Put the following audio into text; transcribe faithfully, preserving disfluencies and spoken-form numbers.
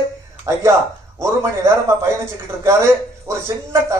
ஐயா ஒரு மணி நேரமா பயணிச்சுக்கிட்டு இருக்காரு. ஒரு சின்ன.